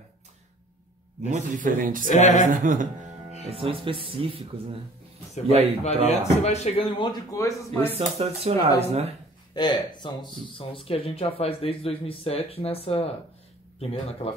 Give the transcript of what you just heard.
Muito diferentes, caras, né? Eles são específicos, né? Você E aí, variando, você vai chegando em um monte de coisas, mas... Esses são os tradicionais, né? É, são os que a gente já faz desde 2007 nessa... Primeiro naquela